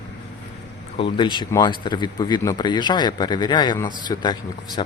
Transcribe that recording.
Холодильщик майстер відповідно приїжджає, перевіряє в нас всю техніку, все.